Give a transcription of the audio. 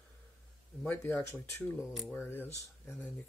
It might be actually too low to where it is, and then you